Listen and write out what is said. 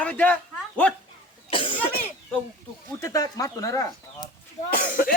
দে ওঠ। উঠতে থাক, মারতো না রা।